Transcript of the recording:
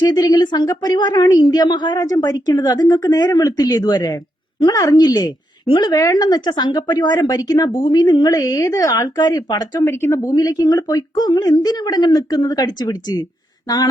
ചെയ്തില്ലെങ്കിൽ സംഘപരിവാരാണ് ഇന്ത്യ മഹാരാജ്യം ഭരിക്കുന്നത്. അത് നിങ്ങൾക്ക് നേരം വെളുത്തില്ലേ ഇതുവരെ? നിങ്ങൾ അറിഞ്ഞില്ലേ? നിങ്ങൾ വേണമെന്ന് വെച്ചാൽ സംഘപരിവാരം ഭരിക്കുന്ന ഭൂമി, നിങ്ങൾ ഏത് ആൾക്കാർ പടച്ചോൻ ഭരിക്കുന്ന ഭൂമിയിലേക്ക് നിങ്ങൾ പൊയ്ക്കോ. നിങ്ങൾ എന്തിനു ഇവിടെ ഇങ്ങനെ നിൽക്കുന്നത് കടിച്ചു പിടിച്ച്? നാണം.